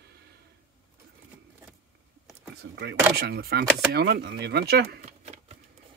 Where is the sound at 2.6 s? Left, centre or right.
Right.